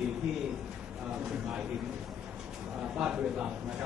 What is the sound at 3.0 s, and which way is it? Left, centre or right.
Speech, centre.